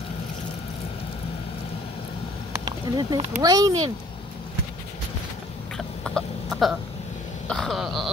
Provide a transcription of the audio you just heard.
And then it's raining.